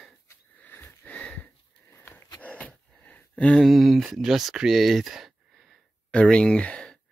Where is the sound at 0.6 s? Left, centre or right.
Left.